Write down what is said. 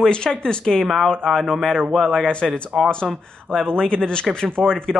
Anyways, check this game out no matter what. Like I said, it's awesome. I'll have a link in the description for it. If you could